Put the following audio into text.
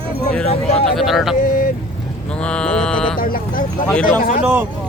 Yun ang mga taga-Tarlac. Mga Ilong. Solo.